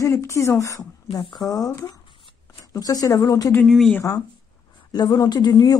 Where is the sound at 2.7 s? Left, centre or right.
Left.